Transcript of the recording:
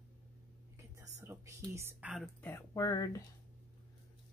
Get this little piece out of that word.